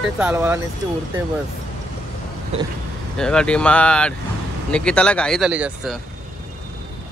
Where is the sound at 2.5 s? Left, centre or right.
Centre.